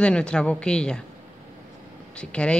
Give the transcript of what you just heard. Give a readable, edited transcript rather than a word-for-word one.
De nuestra boquilla. Si queréis.